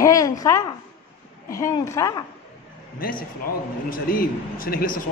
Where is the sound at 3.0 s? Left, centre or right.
Left.